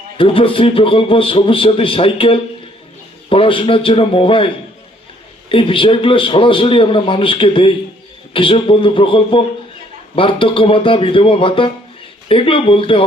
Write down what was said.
রূপশ্রী প্রকল্প, সবুজ সাথী সাইকেল, পড়াশোনার জন্য মোবাইল, এই বিষয়গুলো সরাসরি আমরা মানুষকে দেই। কৃষক বন্ধু প্রকল্প, বার্ধক্য ভাতা, বিধবা ভাতা, এগুলো বলতে হবে।